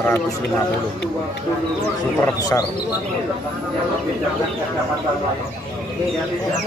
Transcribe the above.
150 super besar.